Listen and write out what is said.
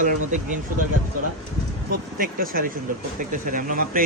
কালারের মধ্যে গ্রিন সুতার কাজ করা। প্রত্যেকটা শাড়ি সুন্দর, প্রত্যেকটা শাড়ি আমরা মাত্র।